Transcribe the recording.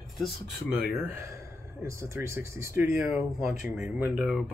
If this looks familiar, Insta360 Studio, launching main window,